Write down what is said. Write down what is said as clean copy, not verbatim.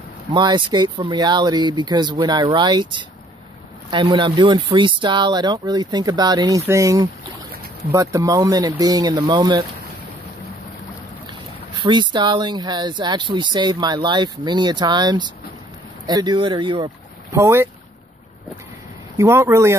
My escape from reality, because when I write and when I'm doing freestyle, I don't really think about anything but the moment and being in the moment. Freestyling has actually saved my life many a times. And to do it, or you're a poet, you won't really.